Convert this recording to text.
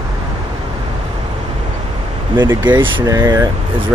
Mitigation area is